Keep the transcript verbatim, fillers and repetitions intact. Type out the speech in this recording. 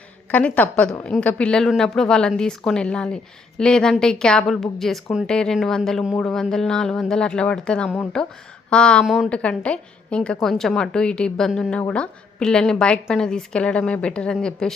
కానీ తప్పదు, ఇంకా పిల్లలు ఉన్నప్పుడు వాళ్ళని తీసుకొని వెళ్ళాలి. లేదంటే ఈ క్యాబులు బుక్ చేసుకుంటే రెండు వందలు, మూడు వందలు, నాలుగు వందలు అట్లా పడుతుంది అమౌంట్. ఆ అమౌంట్ కంటే ఇంకా కొంచెం అటు ఇటు ఇబ్బంది ఉన్నా కూడా పిల్లల్ని బైక్ పైన తీసుకెళ్ళడమే బెటర్ అని చెప్పేసి.